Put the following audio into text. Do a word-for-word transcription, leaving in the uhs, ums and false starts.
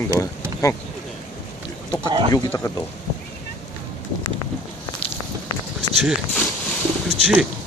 넣어. 형, 똑같은 여기다가 넣어. 그렇지. 그렇지.